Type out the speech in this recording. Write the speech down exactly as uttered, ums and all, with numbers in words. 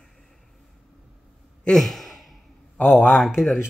E ho anche da rispondere.